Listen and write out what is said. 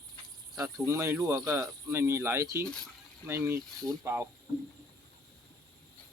ถ้าถุงไม่รั่วก็ไม่มีไหลทิ้ง ไม่มีสูญเปล่า